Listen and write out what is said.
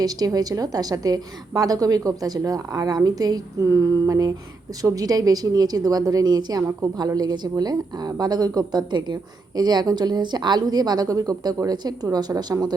Tasty হয়েছিল। তার সাথে বাঁধাকপির কোপ্তা ছিল। আর আমি তো এই মানে সবজিটাই বেশি নিয়েছি, দুবার ধরে নিয়েছি, আমার খুব ভালো লেগেছে বলে বাঁধাকপির কোপ্তার থেকে। এই যে এখন চলে এসেছে আলু দিয়ে বাঁধাকপির কোপ্তা করেছে, একটু রসা রসা মতো।